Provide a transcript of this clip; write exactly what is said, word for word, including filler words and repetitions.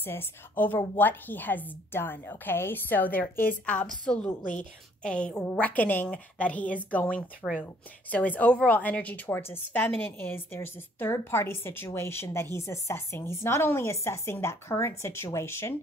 Over what he has done, okay? So there is absolutely a reckoning that he is going through. So his overall energy towards his feminine is there's this third party situation that he's assessing. He's not only assessing that current situation,